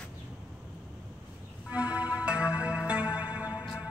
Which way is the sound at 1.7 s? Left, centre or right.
Centre.